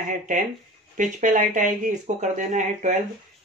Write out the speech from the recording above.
है 10। पिच पे लाइट आएगी, इसको कर देना है 12।